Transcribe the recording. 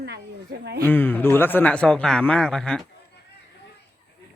หนักอยู่ใช่ไหม ดูลักษณะซองหนามากนะฮะ